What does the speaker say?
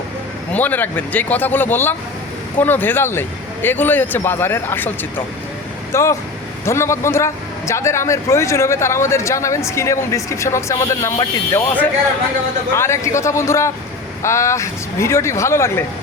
মনে রাখবেন, যেই কথাগুলো বললাম কোনো ভেজাল নেই, এগুলোই হচ্ছে বাজারের আসল চিত্র। তো ধন্যবাদ বন্ধুরা, যাদের আমের প্রয়োজন হবে তারা আমাদের জানাবেন, স্ক্রিন এবং ডিসক্রিপশন বক্সে আমাদের নাম্বারটি দেওয়া আছে। আর একটি কথা বন্ধুরা, ভিডিওটি ভালো লাগলে